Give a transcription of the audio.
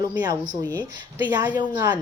လို့မရဘူးဆိုရင်တရားရုံးက